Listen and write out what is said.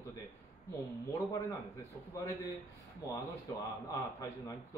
ことで、もうもろバレなんですね。即バレで、もうあの人は、ああ、体重何キロ。